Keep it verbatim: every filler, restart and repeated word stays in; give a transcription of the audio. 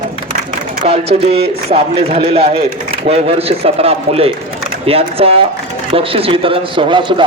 कालचे जे सामने झालेले आहेत, वय वर्ष सतरा मुले यांचा बक्षीस वितरण सोहळा सुद्धा.